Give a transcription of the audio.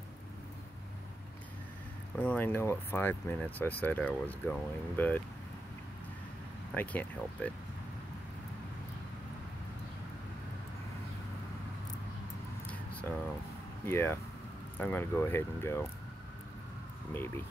Well, I know at 5 minutes I said I was going, but I can't help it. So, yeah, I'm going to go ahead and go. Maybe.